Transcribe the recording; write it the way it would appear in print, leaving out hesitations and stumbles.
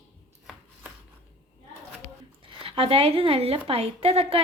അതായത് നല്ല പഴുത്ത തക്കാളി.